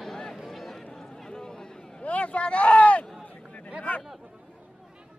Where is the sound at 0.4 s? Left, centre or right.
Centre.